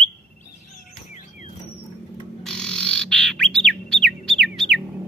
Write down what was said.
(no speech)